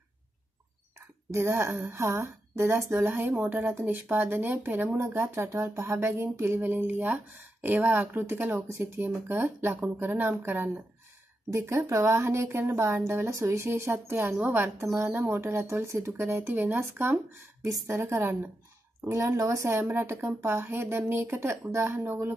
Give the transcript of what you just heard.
හා 2012 මෝටර් රථ නිෂ්පාදනය පෙරමුණ ගත් රටවල් පහ බැගින් පිළිවෙලින් ලියා ඒවා ආකෘතික ලෝක සිතියමක ලකුණු කර නම් කරන්න. 2. ප්‍රවාහනය කරන භාණ්ඩවල සුවිශේෂත්වය අනුව වර්තමාන මෝටර් රථවල සිදු කර ඇති වෙනස්කම් විස්තර කරන්න. ඊළඟ ලොව සෑම රටකම පාහේ දැන් මේකට උදාහරණ ඔයගොල්ලෝ.